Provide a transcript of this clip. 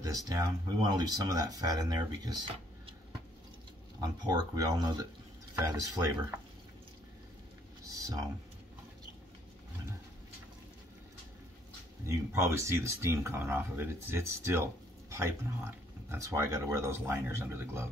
This down. We want to leave some of that fat in there because on pork we all know that fat is flavor. So you can probably see the steam coming off of it. It's still piping hot. That's why I got to wear those liners under the gloves.